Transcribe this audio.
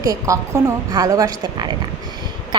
কখনো ভালোবাসতে পারে না।